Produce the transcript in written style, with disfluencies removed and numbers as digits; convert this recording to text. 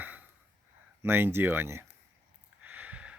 На Індіані.